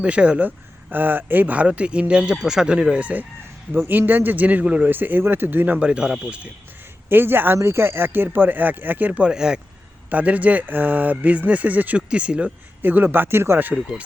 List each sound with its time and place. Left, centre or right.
0.0 s speech: centre
7.1 s speech: right
9.2 s speech: centre; by 13.7 s right